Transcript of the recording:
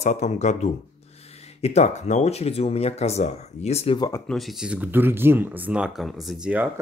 Году. Итак, на очереди у меня коза. Если вы относитесь к другим знакам зодиака,